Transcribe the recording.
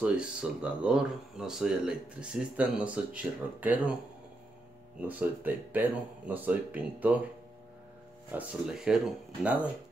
Soy soldador, no soy electricista, no soy chirroquero, no soy teipero, no soy pintor, azulejero, nada.